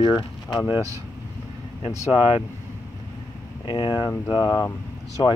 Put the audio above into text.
On this inside, and so I